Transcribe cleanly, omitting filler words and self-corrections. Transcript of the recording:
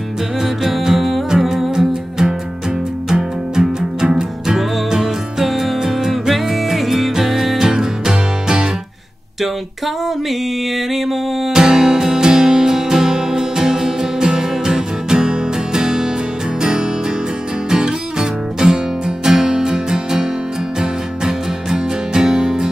The door. Quoth the raven, don't call me anymore.